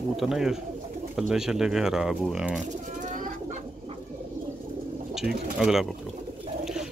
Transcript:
कबूतर ना ये पल्ले शल्ले के ख़राब हुए हैं। ठीक, अगला पकड़ो।